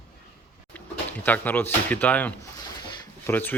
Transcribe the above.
І так, народ, всіх вітаю. Працюю.